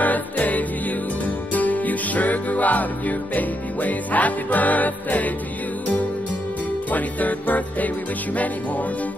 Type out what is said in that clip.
Birthday to you. You sure grew out of your baby ways. Happy birthday to you. 23rd birthday, we wish you many more.